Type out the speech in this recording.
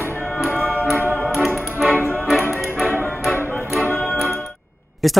Esta